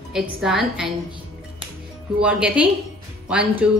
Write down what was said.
It's done and you are getting 1, 2,